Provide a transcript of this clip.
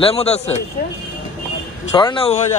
ले मुदस्सिर, छोड़ ना, वो हो जाए।